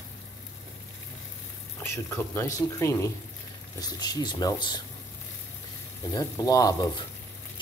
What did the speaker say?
Should cook nice and creamy as the cheese melts. And that blob of